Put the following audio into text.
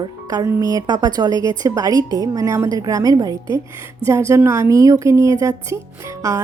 কারণ মেয়ের পাপা চলে গেছে বাড়িতে, মানে আমাদের গ্রামের বাড়িতে, যার জন্য আমিই ওকে নিয়ে যাচ্ছি। আর